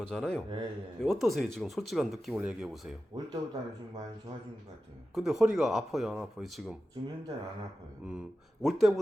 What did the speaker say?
거잖아요. 예, 예. 어떠세요? 지금 솔직한 느낌을 얘기해 보세요. 올 때보다는 좀 많이 좋아진 것 같아요. 근데 허리가 아파요, 안 아파요, 지금? 지금 현재는 안 아파요. 올 때보다.